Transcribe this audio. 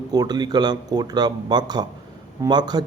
Kotli Kalan, Kotra, Makha. Makha.